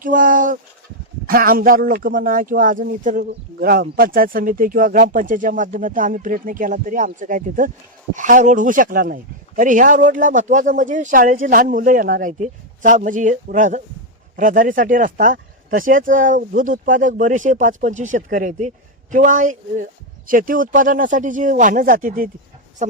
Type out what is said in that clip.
किंवा आमदार लोक म्हणा किंवा अजून इतर ग्राम पंचायत समिती किंवा ग्रामपंचायतच्या माध्यमातून आम्ही प्रयत्न केला तरी आमचं काय तिथं हा रोड होऊ शकला नाही. तरी ह्या रोडला महत्त्वाचं म्हणजे शाळेची लहान मुलं येणार आहे ते म्हणजे रहदारीसाठी रस्ता, तसेच दूध उत्पादक बरेचसे 5-25 शेतकरी आहेत किंवा शेती उत्पादनासाठी जी वाहनं जाते ती.